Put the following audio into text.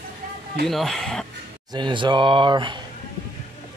You know, Zinzar.